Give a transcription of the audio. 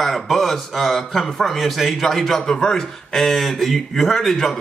Of buzz coming from, you know what I'm saying? He dropped the verse, and you heard it dropped.